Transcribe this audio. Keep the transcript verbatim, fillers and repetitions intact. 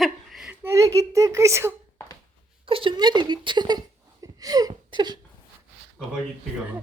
Nereye gitti kızım? Kızım nereye gitti? Dur. Kafa gitti kafa.